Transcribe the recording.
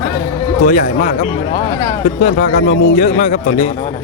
ตัวใหญ่มากครับ เพื่อนๆพากันมามุงเยอะมากครับตอนนี้